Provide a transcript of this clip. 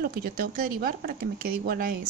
Lo que yo tengo que derivar para que me quede igual a esto.